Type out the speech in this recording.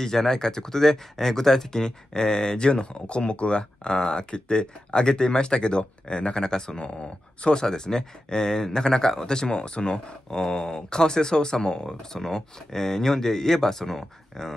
じゃないかということで、具体的に、10の項目が決定、挙げていましたけど、なかなかその、捜査ですね、なかなか私もその、為替操作も、その、日本で言えばその、